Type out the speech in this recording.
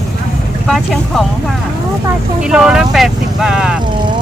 ปลาเชียงของค่ะ อ๋อปลาเชียง กิโลละ80 บาท โอ้